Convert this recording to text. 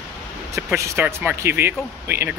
It's a push-to-start SmartKey vehicle. We integrate.